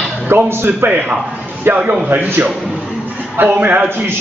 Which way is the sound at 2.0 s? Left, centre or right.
Right.